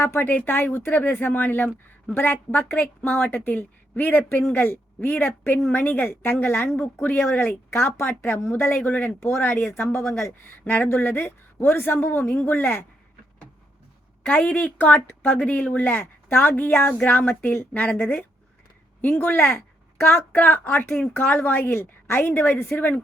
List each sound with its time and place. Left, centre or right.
0.0 s a woman's voice: left
4.5 s a woman's voice: left
4.9 s a woman's voice: left
10.6 s a woman's voice: left
14.3 s a woman's voice: left